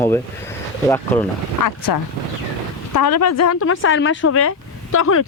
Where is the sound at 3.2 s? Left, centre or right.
Left.